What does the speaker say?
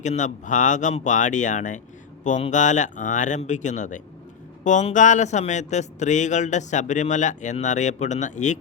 ഭാഗം പാടിയാണ് പൊങ്കാല ആരംഭിക്കുന്നത്. പൊങ്കാല സമയത്ത് സ്ത്രീകളുടെ ശബരിമല എന്നറിയപ്പെടുന്ന ഈ